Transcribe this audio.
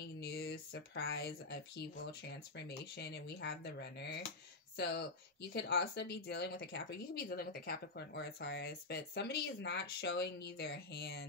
News, surprise, upheaval, transformation, and we have the runner. So you could also be dealing with a Capricorn. You could be dealing with a Capricorn or a Taurus, but somebody is not showing you their hand.